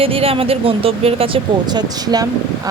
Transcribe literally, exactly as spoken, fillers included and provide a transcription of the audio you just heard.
ধীরে আমাদের গন্তব্যের কাছে পৌঁছাচ্ছিলাম।